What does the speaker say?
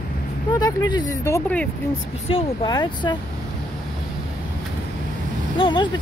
Ну, так люди здесь добрые, в принципе, все улыбаются. Ну, может быть,